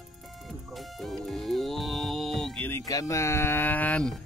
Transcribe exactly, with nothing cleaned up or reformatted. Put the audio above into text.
Oh, kiri kanan.